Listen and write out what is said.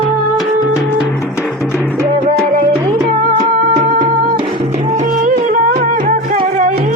ఎవరైనా మీలో ఒకరై.